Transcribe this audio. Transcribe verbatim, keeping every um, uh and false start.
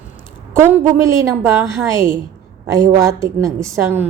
Kung bumili ng bahay, pahiwatig ng isang.